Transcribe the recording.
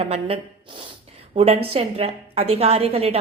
மன்னன் உடன் சென்ற அதிகாரிகளிடம்.